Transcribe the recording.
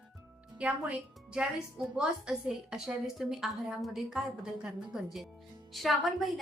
यामुळे ज्यावेळेस उपवास असेल अशा वेळेस तुम्ही आहारामध्ये काय बदल करणं गरजेचं. श्रावण महिना.